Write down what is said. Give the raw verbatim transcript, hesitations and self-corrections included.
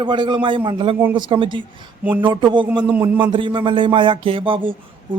പരിപാടികളുമായി മണ്ഡലം കോൺഗ്രസ് കമ്മിറ്റി മുന്നോട്ടു പോകുമെന്നും മുൻ മന്ത്രിയും എം എൽ എയുമായ കെ ബാബു.